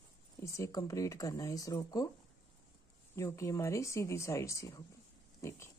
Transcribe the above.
इसे कंप्लीट करना है इस रो को, जो कि हमारी सीधी साइड से होगी। देखिए।